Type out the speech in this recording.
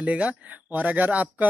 मिलेगा। और अगर आपका